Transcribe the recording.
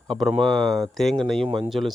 அப்புறமா தேங்காய்யும் மஞ்சளும்.